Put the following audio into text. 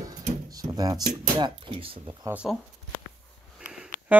So that's that piece of the puzzle.